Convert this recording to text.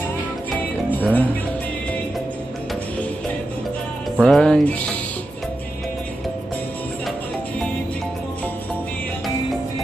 Ganda. Price.